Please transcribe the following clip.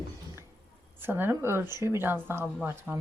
Sanırım ölçüyü biraz daha abartmam.